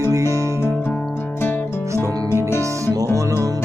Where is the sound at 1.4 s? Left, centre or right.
Left.